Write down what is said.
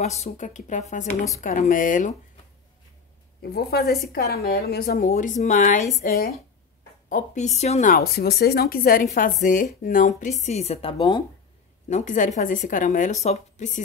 Açúcar aqui pra fazer o nosso caramelo. Eu vou fazer esse caramelo, meus amores, mas é opcional. Se vocês não quiserem fazer, não precisa, tá bom? Não quiserem fazer esse caramelo, só precisa.